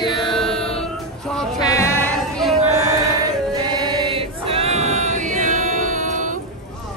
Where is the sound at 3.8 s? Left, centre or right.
Centre.